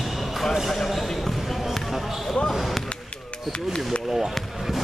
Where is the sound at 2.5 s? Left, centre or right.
Centre.